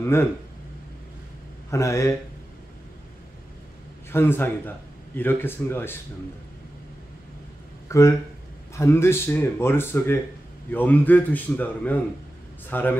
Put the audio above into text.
않는 하나의 현상이다. 이렇게 생각하시면 됩니다. 그걸 반드시 머릿속에 염두에 두신다 그러면 사람의